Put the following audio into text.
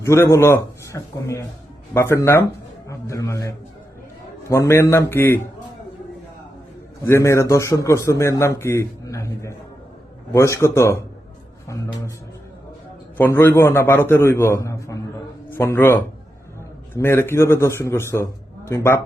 জোরে বলো। সাক্ষ্য মিয়া। বাপের নাম? আব্দুল মালেক। তোমার মেয়ের নাম কি? যে মেয়েরা দর্শন করছো মেয়ের নাম কি? নাহিদা। বয়স কত? 15 বছর। 15 হইব না 12-তে রইব? না, 15। 15। মেয়েরা কিভাবে দর্শন করছো? তুমি বাপ?